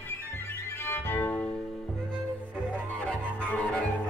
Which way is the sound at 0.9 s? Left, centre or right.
Left.